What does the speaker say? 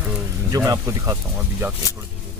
जो मैं आपको दिखाता हूँ अभी जाके थोड़ी देर।